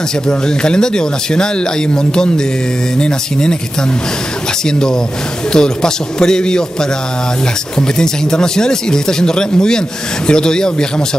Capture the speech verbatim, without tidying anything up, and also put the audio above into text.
Pero en el calendario nacional hay un montón de nenas y nenes que están haciendo todos los pasos previos para las competencias internacionales y les está yendo muy bien. El otro día viajamos a